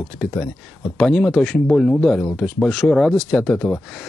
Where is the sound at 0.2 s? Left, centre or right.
Centre.